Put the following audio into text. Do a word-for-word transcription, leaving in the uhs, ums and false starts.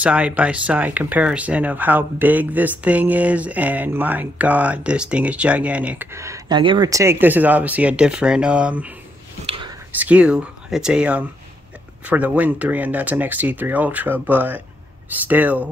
Side-by-side comparison of how big this thing is, and my god, this thing is gigantic. Now, give or take, this is obviously a different um, S K U. It's a um, for the Win three, and that's an X T three Ultra, but still.